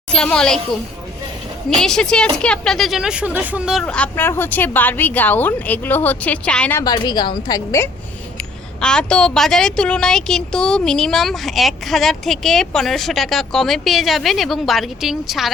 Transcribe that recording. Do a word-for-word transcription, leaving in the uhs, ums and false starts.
আসসালামু আলাইকুম। নিয়ে এসেছি আজকে আপনাদের জন্য সুন্দর সুন্দর আপনার হচ্ছে বারবি গাউন। এগুলো হচ্ছে China Barbie gown থাকবে। তো বাজারের তুলনায় কিন্তু মিনিমাম এক হাজার থেকে পনেরোশো টাকা কমে পেয়ে যাবেন এবং বার্গেটিং ছাড়া।